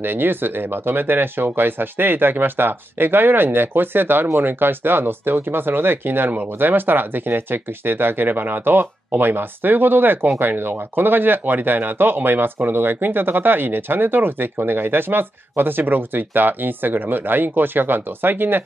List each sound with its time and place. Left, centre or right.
0.0 s speech: right